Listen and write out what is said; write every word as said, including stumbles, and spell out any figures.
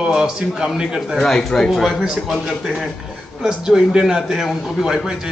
SIM काम नहीं करता है, तो Right, right, right. वो वाईफाई से कॉल करते हैं। प्लस जो इंडियन आते हैं उनको भी वाईफाई चाहिए।